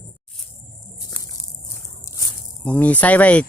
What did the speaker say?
หมองนี้ใส่ไว้